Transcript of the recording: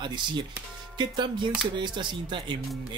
A decir que también se ve esta cinta en